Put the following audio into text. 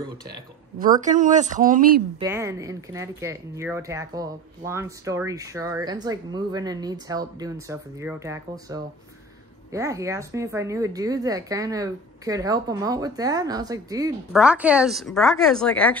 Tackle. Working with homie Ben in Connecticut in Eurotackle. Long story short, Ben's like moving and needs help doing stuff with Eurotackle. So yeah, he asked me if I knew a dude that kind of could help him out with that, and I was like, dude, Brock has like actually